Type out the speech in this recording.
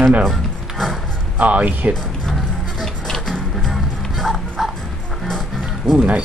No, no. Oh, he hit me. Ooh, nice.